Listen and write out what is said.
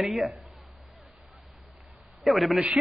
A year. It would have been a sheer